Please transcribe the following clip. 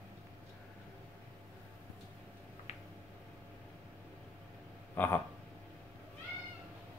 Aha.